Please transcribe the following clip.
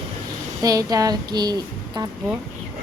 তো এটা আর কি কাটবো।